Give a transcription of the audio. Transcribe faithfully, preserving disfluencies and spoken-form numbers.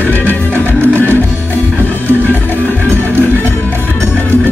(no speech)